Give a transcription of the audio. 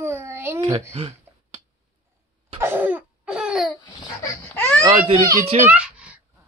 Okay. Oh, did it get you?